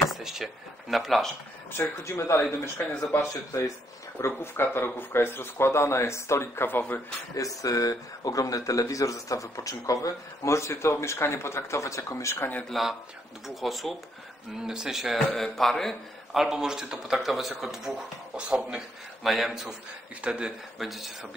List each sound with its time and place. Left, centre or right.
0.1 s speech: centre
1.8 s speech: left
4.2 s speech: left
7.3 s speech: left
12.6 s speech: centre
15.3 s speech: centre
16.3 s speech: centre
19.2 s speech: centre
20.8 s speech: centre